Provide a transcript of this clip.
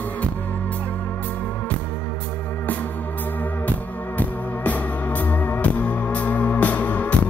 (no speech)